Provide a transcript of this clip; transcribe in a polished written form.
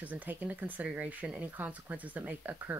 And take into consideration any consequences that may occur.